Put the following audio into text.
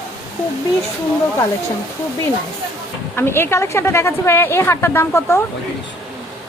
খুবই সুন্দর কালেকশন, খুবই নাইস। আমি এই কালেকশনটা দেখাচ্ছি ভাইয়া, এই হারটার দাম কত? 35।